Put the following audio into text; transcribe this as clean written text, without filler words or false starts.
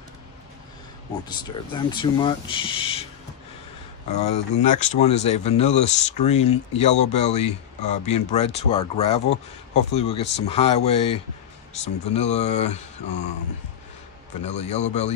Won't disturb them too much. The next one is a Vanilla Scream Yellowbelly being bred to our gravel. Hopefully we'll get some highway, some vanilla, vanilla yellow belly.